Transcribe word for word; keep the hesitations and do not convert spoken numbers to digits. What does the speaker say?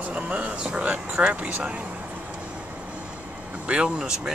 A month for that crappy thing. The building that's been.